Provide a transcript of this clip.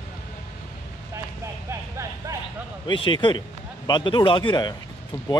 ओए शेखर, बात बता, उड़ा क्यों रहा है? फुटबॉल।